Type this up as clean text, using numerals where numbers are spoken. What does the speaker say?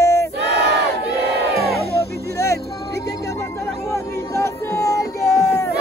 Sangue! Eu não ouvi direito. E quem quer batalha boa grita sangue!